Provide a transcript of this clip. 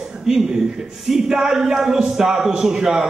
Invece si taglia lo Stato sociale.